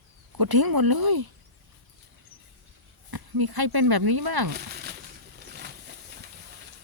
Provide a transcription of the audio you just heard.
ขุดทิ้งหมดเลย มีใครเป็นแบบนี้บ้าง